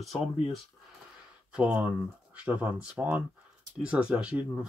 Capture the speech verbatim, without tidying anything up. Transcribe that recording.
Zombies von Stefan Zwahn. Dieser ist erschienen.